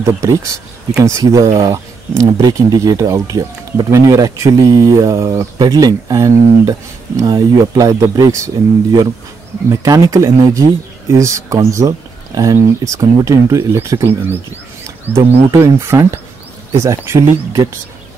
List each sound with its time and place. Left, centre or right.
0.0 s speech: right
5.6 s speech: right
9.7 s speech: right